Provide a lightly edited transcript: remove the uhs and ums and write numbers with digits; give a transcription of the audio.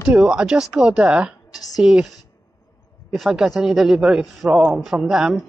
Do I just go there to see if I get any delivery from them.